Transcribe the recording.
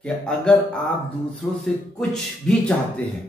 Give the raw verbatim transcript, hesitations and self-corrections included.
कि अगर आप दूसरों से कुछ भी चाहते हैं।